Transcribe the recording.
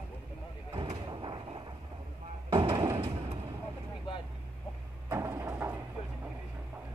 Pribadi. Jual sendiri.